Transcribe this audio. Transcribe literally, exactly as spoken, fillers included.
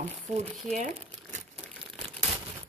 Food here.